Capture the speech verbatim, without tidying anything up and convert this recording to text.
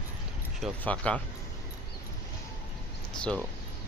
সব ফাঁকা। সো।